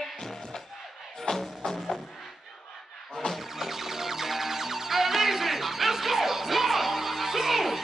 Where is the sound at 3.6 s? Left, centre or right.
Centre.